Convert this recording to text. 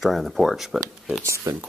Dry on the porch, but it's been